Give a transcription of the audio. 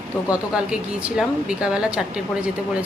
তো গতকালকে গিয়েছিলাম বিকালবেলা 4টের পরে যেতে বলেছে।